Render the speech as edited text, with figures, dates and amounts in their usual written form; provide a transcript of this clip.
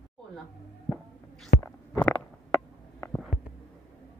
खोलना।